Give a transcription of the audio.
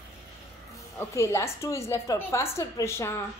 Okay, last two is left out. Faster, Prisha.